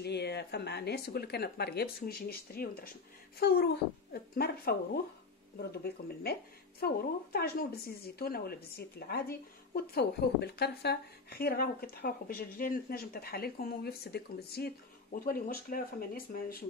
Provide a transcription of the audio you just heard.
اللي فما ناس يقول لك أنا تمر يابس ويجي نشتريه وندري شنو. فوروه التمر، فوروه، بردوا بكم الماء، تفوروه، تعجنوه بالزيت الزيتونه ولا بالزيت العادي وتفوحوه بالقرفه خير. راهو كي تفوحوا بالجلجلان تنجم تتحللكم ويفسد لكم الزيت وتولي مشكلة. فما ناس ما.